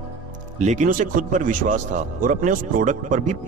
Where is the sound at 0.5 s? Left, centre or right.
Right.